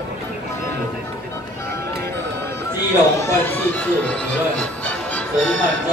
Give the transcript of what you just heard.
基隆办事处主任陈汉。